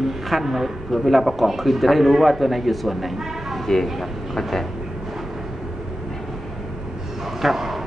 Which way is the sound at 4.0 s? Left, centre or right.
Centre.